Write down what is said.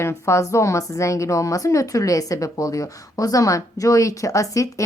Fazla olması, zengin olması nötrlüğe sebep oluyor. O zaman CO2 asit.